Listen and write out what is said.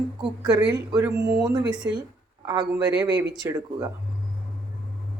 കുക്കറിൽ ഒരു 3 വിസിൽ ആകും വരെ വേവിച്ചെടുക്കുക.